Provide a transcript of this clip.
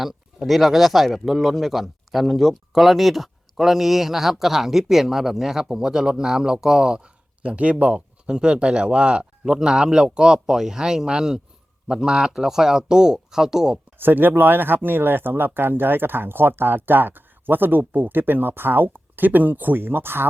อันนี้เราก็จะใส่แบบล้นๆไปก่อนกันมันยุบกรณีนะครับ กระถางที่เปลี่ยนมาแบบนี้ครับ ผมก็จะรดน้ำแล้วก็อย่างที่บอกเพื่อนๆไปแหละว่ารดน้ำแล้วก็ปล่อยให้มันหมาดๆแล้วค่อยเอาตู้เข้าตู้อบ เสร็จเรียบร้อยนะครับ นี่เลยสำหรับการย้ายกระถางคอตาจากวัสดุปลูกที่เป็นมะพร้าวที่เป็นขุยมะพร้าว